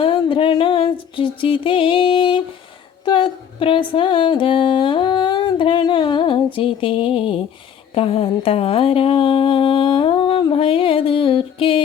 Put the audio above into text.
త్వత్ప్రసాదాధరణాచితే Kantara భయదుర్గే.